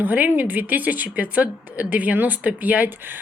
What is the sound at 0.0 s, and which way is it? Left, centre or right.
Speech, right.